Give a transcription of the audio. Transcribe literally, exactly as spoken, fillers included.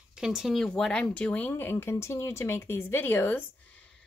Continue what I'm doing and continue to make these videos.